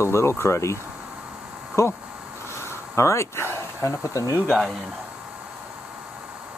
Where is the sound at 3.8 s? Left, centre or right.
Left.